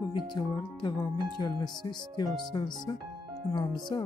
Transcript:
Bu videoların devamı gelmesini istiyorsanız kanalımıza